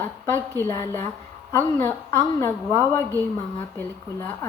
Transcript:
At pagkilala. Ang nagwawaging mga pelikula.